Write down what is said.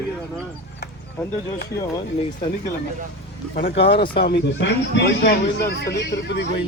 அந்த ஜோசியம் இன்னைக்கு சனிக்கிழமை பணக்கார சாமி கோவிந்தா கோவிந்தான்னு சொல்லி திருப்பதி கோயில்.